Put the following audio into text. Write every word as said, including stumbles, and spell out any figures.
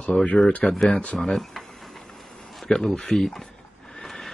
Enclosure. It's got vents on it. It's got little feet.